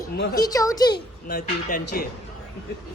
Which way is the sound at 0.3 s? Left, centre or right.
Centre.